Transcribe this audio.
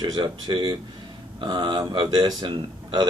Up to of this and other.